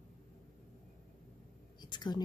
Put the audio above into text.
It's going to